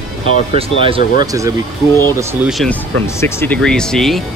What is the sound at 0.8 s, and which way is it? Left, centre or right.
Speech, right.